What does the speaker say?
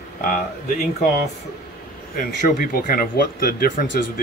The ink off and show people kind of what the difference is with the